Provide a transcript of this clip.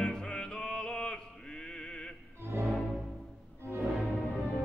Же доложи.